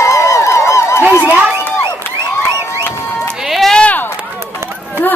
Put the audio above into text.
Thanks, guys. Yeah!